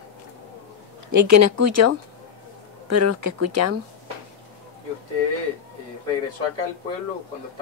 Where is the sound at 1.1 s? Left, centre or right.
Right.